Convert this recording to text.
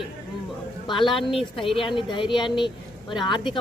బలాన్ని, స్థైర్యాన్ని, ధైర్యాన్ని, మరి ఆర్థిక.